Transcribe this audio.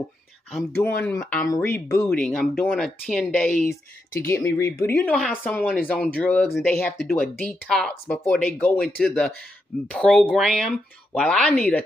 I'm rebooting. I'm doing a 10 days to get me rebooted. You know how someone is on drugs and they have to do a detox before they go into the program? Well, I need a